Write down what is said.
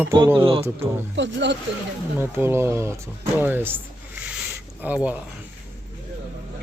Polotu, panie. Podlotu nie. No polotu. To jest. Ała.